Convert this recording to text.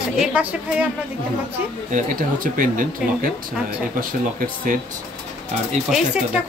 এই পাশে ভাইয়া আমরা দেখতে পাচ্ছি এটা হচ্ছে পেন্ডেন্ট লকেট, এই পাশে লকেট সেট, আর এই পাশে একটা।